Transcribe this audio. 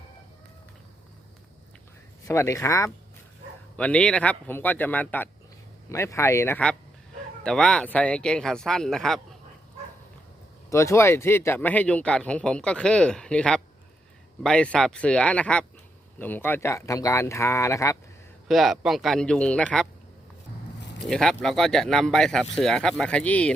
สวัสดีครับ วันนี้นะครับผมก็จะมาตัด ไม้ไผ่นะครับ แต่ว่าใส่กางเกงขาสั้นนะครับ ตัวช่วยที่จะไม่ให้ยุงกัดของผมก็คือนี่ครับ ใบสาบเสือนะครับผมก็จะทำการทานะครับ เพื่อป้องกันยุงนะครับ นี่ครับเราก็จะนำใบสาบเสือครับมาขยี้